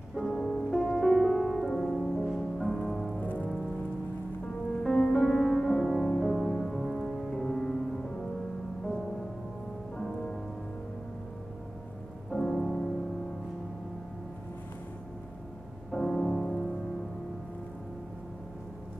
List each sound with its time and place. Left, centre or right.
0.2 s music: centre
0.7 s music: centre
3.2 s rain on surface: left
4.8 s music: centre
9.9 s music: centre
12.3 s music: centre
15.9 s music: centre